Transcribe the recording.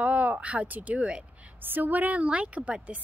How to do it. So what I like about this